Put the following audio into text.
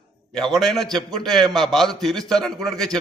ఎవడైనా చెప్పుకుంటే మా బాధ తీరుస్తారనుకున్నాడుగా.